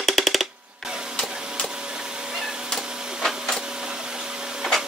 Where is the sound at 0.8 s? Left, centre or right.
Centre.